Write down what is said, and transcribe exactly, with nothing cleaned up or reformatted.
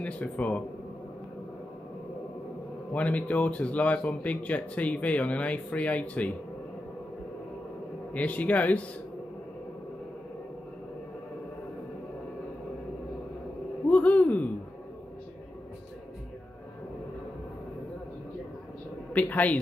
This before. One of my daughters live on Big Jet T V on an A three eighty. Here she goes. Woohoo! Bit hazy.